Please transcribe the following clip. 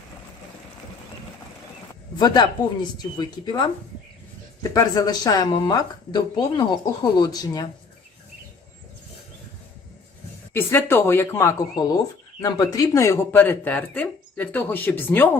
Вода повністю википіла. Тепер залишаємо мак до повного охолодження. Після того, як мак охолов, нам потрібно його перетерти, для того, щоб з нього